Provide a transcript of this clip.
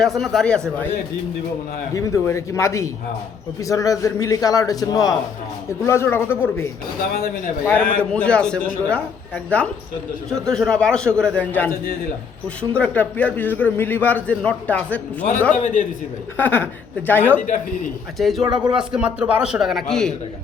আছে না দাঁড়িয়ে আছে ভাই? ডিম দিব মনে হয়। ডিম দেবো। এটা কি মাদি? হ্যাঁ। ওই পিছনেটা যে মিলি কালার হচ্ছে নর। হ্যাঁ। এগুলো জোড়া কত পড়বে? এটা দামাদামি নাই ভাই। পায়ের মধ্যে মোজা আছে বন্ধুরা, একদম 1400। 1400 না 1200 করে দেন যান। আচ্ছা, দিয়ে দিলাম। খুব সুন্দর একটা পেয়ার, বিশেষ করে মিলিবার যে নটটা আছে খুব সুন্দর। নরের দামে দিয়ে দিছি ভাই। তো যাই হোক, মাদিটা ফ্রি। আচ্ছা, এই জোড়াটা পড়বে আজকে মাত্র 1200 টাকা নাকি? 1200 টাকা।